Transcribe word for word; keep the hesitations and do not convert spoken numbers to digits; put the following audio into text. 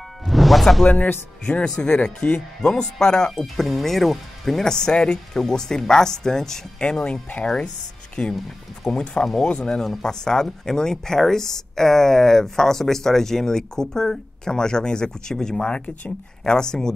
What's up, learners? Junior Silveira aqui. Vamos para o primeiro, primeira série que eu gostei bastante, Emily in Paris. Acho que ficou muito famoso, né, no ano passado. Emily in Paris é, fala sobre a história de Emily Cooper, que é uma jovem executiva de marketing. Ela se muda.